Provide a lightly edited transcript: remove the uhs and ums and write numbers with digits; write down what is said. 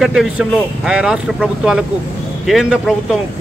కట్టే విషయంలో ఆయా రాష్ట్ర ప్రభుత్వాలకు కేంద్ర ప్రభుత్వం.